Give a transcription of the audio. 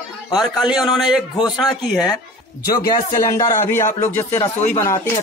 और कल ही उन्होंने एक घोषणा की है, जो गैस सिलेंडर अभी आप लोग जिससे रसोई बनाते हैं।